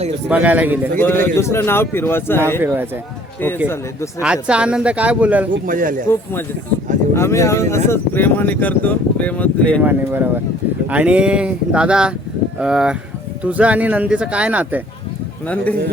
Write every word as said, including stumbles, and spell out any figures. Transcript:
बघायला गेले. ब- दुसरं नाव फिरवायचं आहे. नाव फिरवायचं आहे. ओके. ते चाललंय. दुसऱ्या आजचा आनंद काय बोलाल? खूप मजा आली. खूप मजा. आम्ही असंच प्रेमाने करतो, प्रेमात. प्रेमाने, बरोबर. आणि दादा, अं, तुझं आणि नंदीचं काय नातं आहे? नंदी.